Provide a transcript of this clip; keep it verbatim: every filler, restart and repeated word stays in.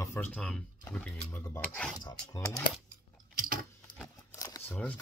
First time ripping a mega box of Topps Chrome. So let's